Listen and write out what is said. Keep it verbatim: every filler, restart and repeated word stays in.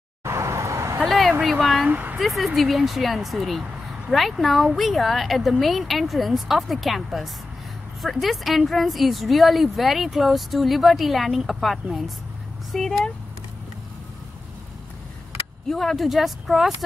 Hello everyone, this is Divyanshi Ansuri. Right now we are at the main entrance of the campus. This entrance is really very close to Liberty Landing Apartments. See there? You have to just cross